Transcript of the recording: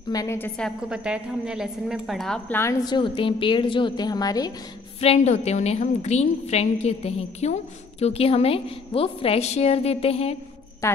मैंने जैसे आपको बताया था, हमने लेसन में पढ़ा, प्लांट्स जो होते हैं, पेड़ जो होते हैं, हमारे फ्रेंड होते हैं, उन्हें हम ग्रीन फ्रेंड कहते हैं। क्यों? क्योंकि हमें वो फ्रेश एयर देते हैं।